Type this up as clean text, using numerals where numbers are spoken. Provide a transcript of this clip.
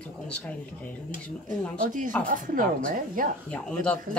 Onderscheiding gekregen. Die is hem onlangs Oh, die is hem afgenomen, hè? Ja. Ja, omdat